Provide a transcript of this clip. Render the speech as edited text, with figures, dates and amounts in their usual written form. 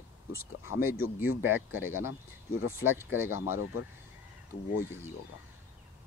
उसका हमें जो गिव बैक करेगा ना, जो रिफ्लेक्ट करेगा हमारे ऊपर, तो वो यही होगा।